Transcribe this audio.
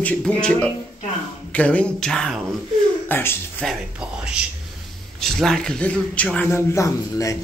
Going down. Going down. Oh, she's very posh. She's like a little Joanna Lumley.